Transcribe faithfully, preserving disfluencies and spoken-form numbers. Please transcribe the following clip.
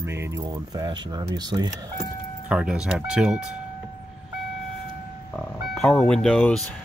Manual in fashion, obviously. Car does have tilt. Uh, power windows.